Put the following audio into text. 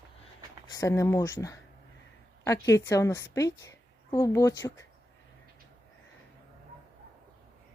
Все не можна. А киця воно спить, клубочок.